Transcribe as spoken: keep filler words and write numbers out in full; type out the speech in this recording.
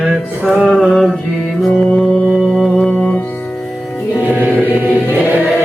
Exaudimus.